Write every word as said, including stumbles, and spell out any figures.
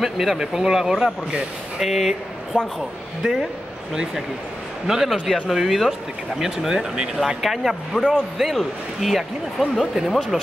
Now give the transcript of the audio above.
Mira, me pongo la gorra porque eh, Juanjo, de... lo dice aquí, no de los días no vividos, que también, sino de la también, que también. Caña Brodel. Y aquí de fondo tenemos los